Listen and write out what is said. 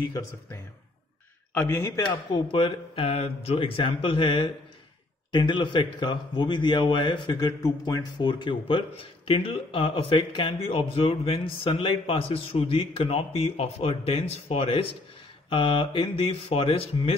कर सकते हैं। अब यहीं पे आपको ऊपर जो एग्जाम्पल है टिंडल इफेक्ट का वो भी दिया हुआ है फिगर 2.4 के ऊपर। Tyndall effect can be observed when sunlight passes through the canopy of a dense forest. In the forest mist.